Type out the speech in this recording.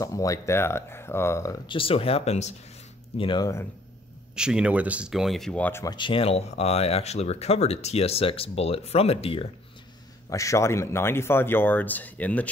Something like that. Just so happens, you know, I'm sure you know where this is going if you watch my channel. I actually recovered a TSX bullet from a deer. I shot him at 95 yards in the